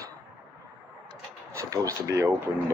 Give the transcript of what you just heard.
Supposed to be open.